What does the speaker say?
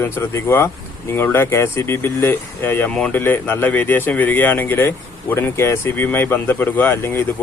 ശ്രദ്ധിക്കുക. നിങ്ങളുടെ KSEB bill എമൗണ്ടിൽ നല്ല വേരിയേഷൻ വരികയാണെങ്കിൽ ഉടൻ KSEBയുമായി ബന്ധപ്പെടുക. അല്ലെങ്കിൽ.